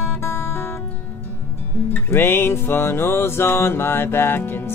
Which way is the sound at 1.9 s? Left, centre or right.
Left.